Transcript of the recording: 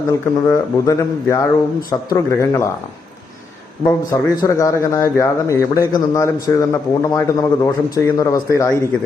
നിൽക്കുന്നത് ബുധനും വ്യാഴവും ശത്രുഗ്രഹങ്ങളാണ്. അപ്പം സർവീശ്വരകാരകനായ വ്യാഴം എവിടെയൊക്കെ നിന്നാലും ശരി തന്നെ പൂർണ്ണമായിട്ടും നമുക്ക് ദോഷം ചെയ്യുന്നൊരവസ്ഥയിലായിരിക്കത്തില്ല.